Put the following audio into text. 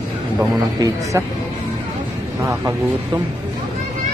Ang bango ng pizza. Nakakagutom.